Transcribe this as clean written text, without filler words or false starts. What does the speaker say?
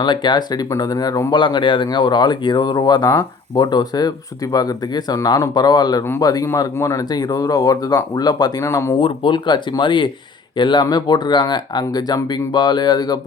நல்லா cash ready பண்ணி வந்துருங்க. ரொம்பலாம் கிடையாதுங்க, ஒரு ஆளுக்கு 20 ரூபா தான் போட் ஹவுஸு சுற்றி பார்க்குறதுக்கு. ஸோ நானும் பரவாயில்ல, ரொம்ப அதிகமாக இருக்குமோ நினச்சேன். 20 ரூபா ஒர்த்து தான். உள்ளே பார்த்தீங்கன்னா நம்ம ஊர் பொருட்காட்சி மாதிரி எல்லாமே போட்டிருக்காங்க. அங்கே ஜம்பிங் பாலு, அதுக்கப்புறம்.